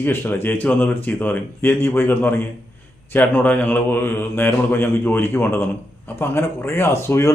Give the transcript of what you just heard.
ഇഷ്ടമല്ല. ചേച്ചി വന്നവർ ചീത്ത പറയും, നീ പോയി കിടന്നുറങ്ങി, ചേട്ടനോട് ഞങ്ങൾ നേരം കൊടുക്കുമ്പോൾ ഞങ്ങൾക്ക് ജോലിക്ക് പോകേണ്ടതാണ്. അപ്പോൾ അങ്ങനെ കുറേ അസൂയകൾ.